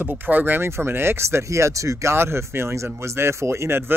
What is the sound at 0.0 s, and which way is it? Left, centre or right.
Speech, right.